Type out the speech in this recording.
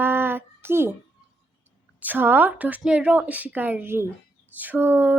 কি। ছ ঠসনে র ইশিকার রি, ছ।